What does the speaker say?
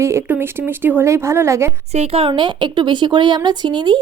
একটু মিষ্টি মিষ্টি হলেই ভালো লাগে, সেই কারণে একটু বেশি করেই আমরা চিনি দিই।